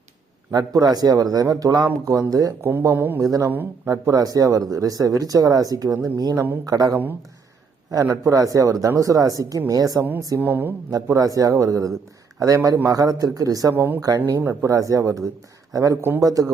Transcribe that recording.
நட்பு ராசியாக வருது. அதே மாதிரி துலாமுக்கு வந்து கும்பமும் மிதுனமும் நட்பு ராசியாக வருது. விருச்சக ராசிக்கு வந்து மீனமும் கடகமும் நட்பு ராசியாக வருது. தனுசு ராசிக்கு மேசமும் சிம்மமும் நட்பு ராசியாக வருகிறது. அதே மாதிரி மகரத்திற்கு ரிஷபமும் கன்னியும் நட்பு ராசியாக வருது. அதே மாதிரி கும்பத்துக்கு